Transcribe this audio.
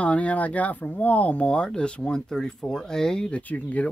In I got from Walmart, this 134A that you can get at